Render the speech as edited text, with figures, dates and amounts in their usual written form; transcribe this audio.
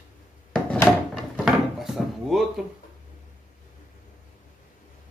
Vamos passar no outro.